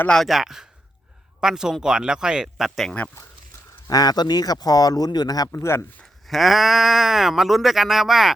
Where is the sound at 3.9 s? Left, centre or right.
Left.